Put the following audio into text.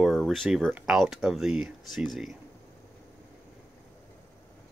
Receiver out of the CZ.